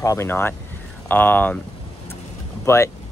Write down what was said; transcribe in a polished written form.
Probably not. But